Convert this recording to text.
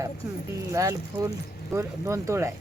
लाल फूल 2 तोळा आहे.